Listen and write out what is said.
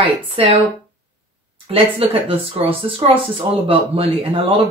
Right, so let's look at this cross. This cross is all about money, and a lot of